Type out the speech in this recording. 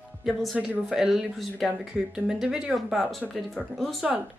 Jeg ved så ikke lige, hvorfor alle lige pludselig vil gerne vil købe det, men det vil de åbenbart, og så bliver de fucking udsolgt.